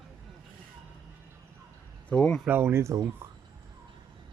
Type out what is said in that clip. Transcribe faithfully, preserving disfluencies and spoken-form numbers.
สูงพระองค์นี้สูง